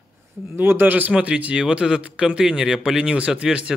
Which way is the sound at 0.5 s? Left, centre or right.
Right.